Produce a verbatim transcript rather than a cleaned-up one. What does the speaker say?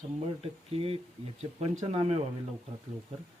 शंभर टक्के याचे पंचनामे व्हावे लवकरात लवकर.